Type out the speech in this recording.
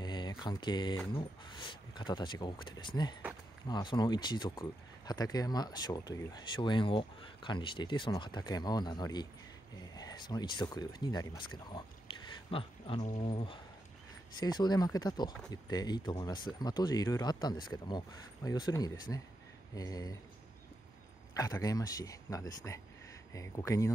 関係の方たちが多くてですね、その一族、畠山庄という荘園を管理していて、その畠山を名乗り、その一族になりますけども、政争で負けたと言っていいと思います。当時いろいろあったんですけども、要するにですね、畠山氏がですね、御家人の